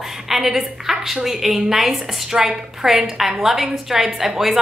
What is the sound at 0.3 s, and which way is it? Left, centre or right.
A woman's voice, centre.